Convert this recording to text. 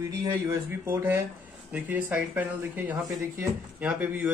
है, USB port है। देखिए साइड पैनल देखिए, यहाँ पे देखिए, यहाँ पे भी।